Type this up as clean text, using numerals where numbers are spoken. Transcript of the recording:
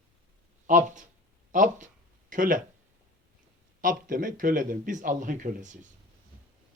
Abd. Abd köle. Abd demek köle demek. Biz Allah'ın kölesiyiz.